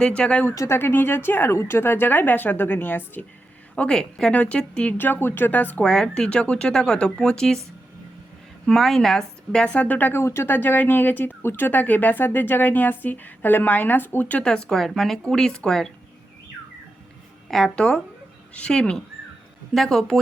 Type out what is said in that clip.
জায়গায় উচ্চতাকে নিয়ে যাচ্ছি আর উচ্চতার জায়গায় ব্যাসার্ধকে নিয়ে আসছি। ওকে, এখানে হচ্ছে তির্যক উচ্চতা স্কোয়ার, তির্যক উচ্চতা কত? 25, মাইনাস ব্যাসার্ধটাকে উচ্চতার জায়গায় নিয়ে গেছি, উচ্চতাকে ব্যাসার্ধের জায়গায় নিয়ে আসছি, তাহলে মাইনাস উচ্চতা স্কোয়ার মানে 20 স্কোয়ার এত সেমি। দেখো।